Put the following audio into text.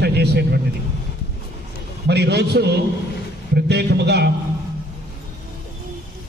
చేసేటువంటిది. మరి ఈరోజు ప్రత్యేకముగా.